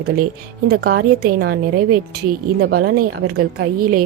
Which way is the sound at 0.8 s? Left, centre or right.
Right.